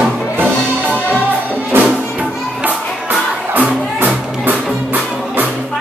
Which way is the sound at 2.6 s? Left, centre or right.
Right.